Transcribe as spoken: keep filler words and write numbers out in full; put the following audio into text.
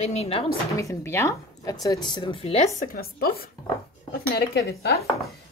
غنينا نسكميثن bien تسدم فلاس كنا سطف غتنا ركا دي الطرف.